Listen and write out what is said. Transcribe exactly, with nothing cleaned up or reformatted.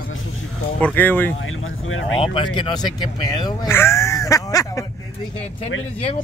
¿Por qué, güey? No, pues es que no sé qué pedo, güey. Dije, no, ahorita- dije, en ten minutes llego.